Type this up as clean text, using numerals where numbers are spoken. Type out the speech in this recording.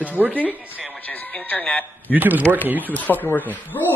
It's working? Sandwiches, internet. YouTube is working. YouTube is fucking working. Bro,